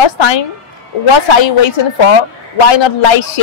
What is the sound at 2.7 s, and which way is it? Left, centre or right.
Speech, left.